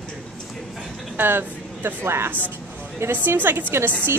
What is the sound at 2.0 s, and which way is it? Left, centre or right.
Speech, right.